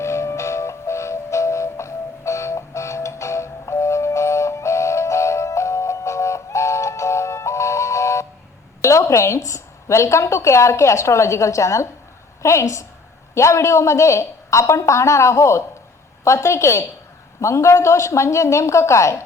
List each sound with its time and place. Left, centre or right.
0.0 s music: left
8.8 s a woman's voice: left